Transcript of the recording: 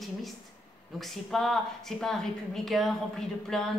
Pessimiste. Donc c'est pas un républicain rempli de plein.